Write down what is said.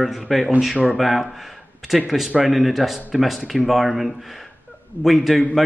A little bit unsure about, particularly spraying in a domestic environment. We do.